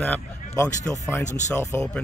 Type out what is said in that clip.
Snap. Bunk still finds himself open.